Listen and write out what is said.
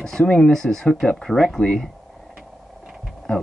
Assuming this is hooked up correctly. Oh,